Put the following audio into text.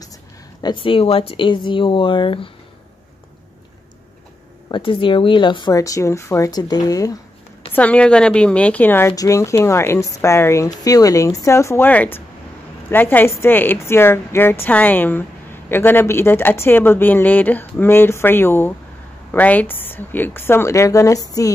Let's see what is your Wheel of Fortune for today. Something you're going to be making or drinking or inspiring, fueling, self-worth. Like I say, it's your time. You're going to be that a table being laid, made for you, right? They're going to see.